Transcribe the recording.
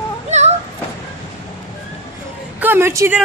No. Come uccidere